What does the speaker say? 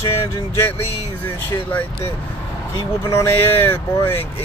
Chans and Jet Li's and shit like that. Keep whooping on their ass, boy, and